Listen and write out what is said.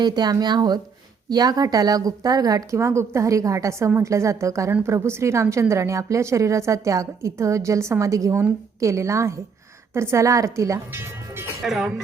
इथे आम्ही आहोत. या घाटाला गुप्तार घाट किंवा गुप्तहरी घाट असं म्हटलं जातं, कारण प्रभू श्री रामचंद्राने आपल्या शरीराचा त्याग इथं जलसमाधी घेऊन केलेला आहे. तर चला आरतीला.